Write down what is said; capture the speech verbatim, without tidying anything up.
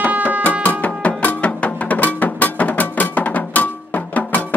(no speech)